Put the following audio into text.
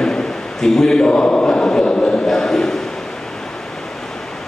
Thì nguyên đó cũng là một cái ân đặc biệt.